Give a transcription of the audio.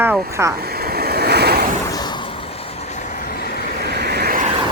ค่ะ